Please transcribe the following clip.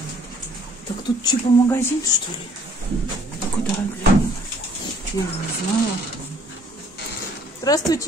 Так тут типа магазин, что ли? Ну-ка, давай глянем. Я не знала. Здравствуйте.